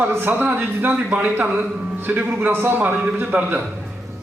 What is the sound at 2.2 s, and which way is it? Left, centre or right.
Speech, right.